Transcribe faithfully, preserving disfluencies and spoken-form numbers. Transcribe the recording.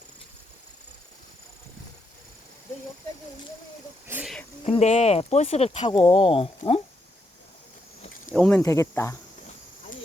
근데 버스를 타고, 어? 오면 되겠다.